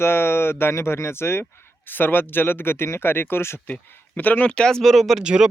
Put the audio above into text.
दाणे भरण्याचे सर्वात जलद गतीने कार्य करू शकते. मित्रांनो, त्याचबरोबर 0.